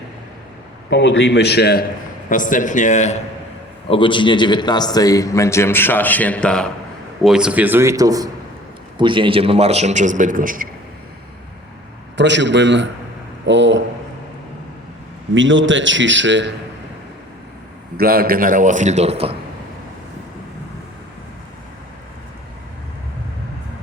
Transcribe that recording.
Pomodlimy się. Następnie o godzinie 19 będzie msza święta u ojców jezuitów. Później idziemy marszem przez Bydgoszcz. Prosiłbym o minutę ciszy dla generała Fieldorfa.